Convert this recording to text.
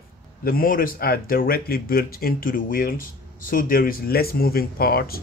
The motors are directly built into the wheels, so there is less moving parts.